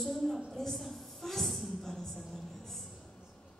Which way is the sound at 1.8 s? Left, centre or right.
Centre.